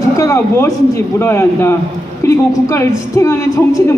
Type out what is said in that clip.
국가가 무엇인지 물어야 한다. 그리고 국가를 지탱하는 정치는